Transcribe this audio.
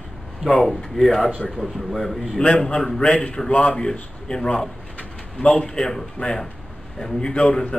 Oh, yeah, I'd say closer to 11, easy. 1,100 registered lobbyists in Raleigh, most ever now. And when you go to the